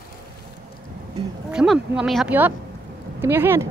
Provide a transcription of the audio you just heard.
Come on, you want me to help you up? Give me your hand.